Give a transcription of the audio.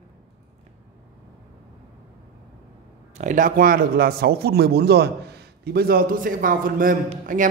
Đấy, đã qua được là 6 phút 14 rồi. Thì bây giờ tôi sẽ vào phần mềm. Anh em.